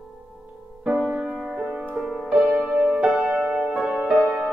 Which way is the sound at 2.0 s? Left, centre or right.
Centre.